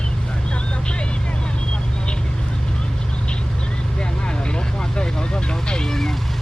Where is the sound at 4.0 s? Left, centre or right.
Left.